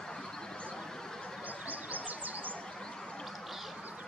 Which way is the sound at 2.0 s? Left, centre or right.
Right.